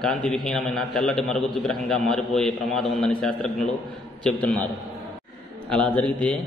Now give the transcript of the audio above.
కాంతి విహీనమైన తెల్లటి మరుగుజ్జు గ్రహంగా మారిపోయే ప్రమాదం ఉందని శాస్త్రజ్ఞులు చెబుతున్నారు. అలా జరిగితే.